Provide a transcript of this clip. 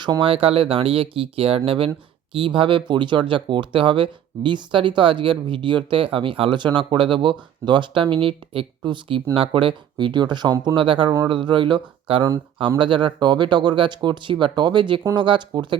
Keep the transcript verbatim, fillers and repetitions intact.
সময়কালে দাঁড়িয়ে কী কেয়ার নেবেন, কীভাবে পরিচর্যা করতে হবে, বিস্তারিত আজকের ভিডিওতে আমি আলোচনা করে দেবো। দশটা মিনিট একটু স্কিপ না করে ভিডিওটা সম্পূর্ণ দেখার অনুরোধ রইল, কারণ আমরা যারা টবে টগর গাছ করছি বা টবে যে কোনো গাছ করতে।